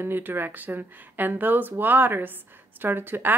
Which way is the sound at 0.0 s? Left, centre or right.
Right.